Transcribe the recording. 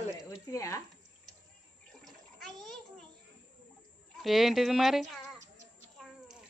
వచ్చినాయా? ఏంటిది మరి?